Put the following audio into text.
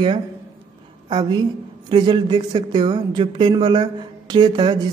अभी रिजल्ट देख सकते हो, जो प्लेन वाला ट्रे था जिस।